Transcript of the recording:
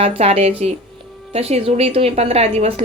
चाऱ्याची. तशी जुडी तुम्ही 15 दिवस.